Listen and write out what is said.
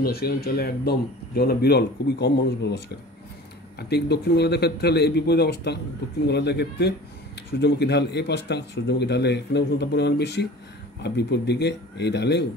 সেই অঞ্চলে একদম জনবিরল, খুবই কম মানুষ বসবাস করে। আর ঠিক দক্ষিণ গোলার্ধের ক্ষেত্রে হলে এই বিপরীত অবস্থা। দক্ষিণ গোলার্ধের ক্ষেত্রে সূর্যমুখী ঢাল এই পাশটা, সূর্যমুখী ঢালে এখানে উষ্ণতার পরিমাণ বেশি, আর বিপরীত দিকে এই ঢালে।